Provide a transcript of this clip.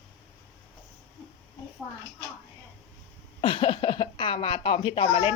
ไม่ฟังพ่อ มาตอมพี่ตอมมาเล่น